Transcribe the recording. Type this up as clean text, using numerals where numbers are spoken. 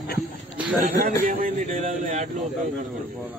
ఈ నగరానికి ఏమైంది డైలాగులు యాడ్లు ఉపయోగపడుతుంది.